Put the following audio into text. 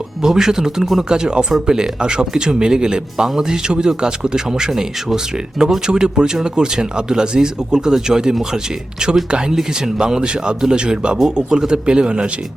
ভবিষ্যতে নতুন কোনো কাজের অফার পেলে আর সবকিছু মিলে গেলে বাংলাদেশি ছবিতেও কাজ করতে সমস্যা নেই শুভশ্রীর। নবাব ছবিটি পরিচালনা করছেন আব্দুল আজিজ ও কলকাতার জয়দেব মুখার্জি। ছবির কাহিনী লিখেছেন বাংলাদেশের আব্দুল্লাহ জহির বাবু ও কলকাতার পেলে ব্যানার্জি।